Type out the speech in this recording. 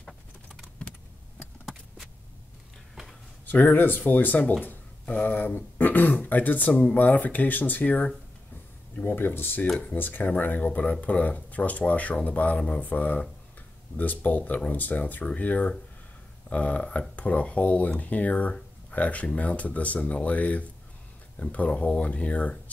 So here it is, fully assembled. I did some modifications here. You won't be able to see it in this camera angle, but I put a thrust washer on the bottom of this bolt that runs down through here. I put a hole in here. I actually mounted this in the lathe and put a hole in here.